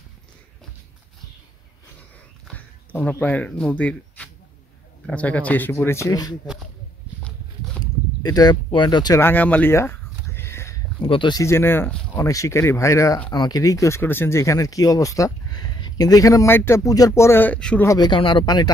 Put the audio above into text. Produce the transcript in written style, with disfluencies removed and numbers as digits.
আমরা প্রায় নদীর কাছাকাছি এসে পড়েছি। এটা পয়েন্ট হচ্ছে রাঙামালিয়া। গত সিজনে অনেক শিকারী ভাইরা আমাকে রিকোয়েস্ট করেছেন যে এখানের কি অবস্থা, কিন্তু এখানে মাইটটা পূজার পরে শুরু হবে, কারণ আরো পানি।